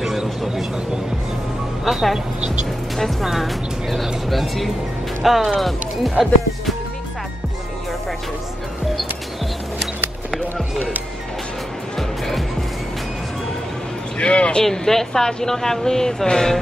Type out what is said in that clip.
It'll still be purple. Okay, that's fine. And that was a venti? The big size doing your refreshers. We don't have lids also. Is that okay? Yeah. In that size you don't have lids, or?